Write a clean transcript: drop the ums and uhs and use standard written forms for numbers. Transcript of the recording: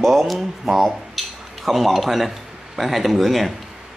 4101 thôi anh em, bán 250 ngàn.